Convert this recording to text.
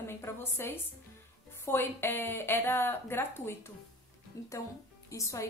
Também para vocês, era gratuito. Então, isso aí.